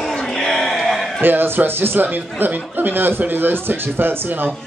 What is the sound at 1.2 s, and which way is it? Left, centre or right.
Speech, right.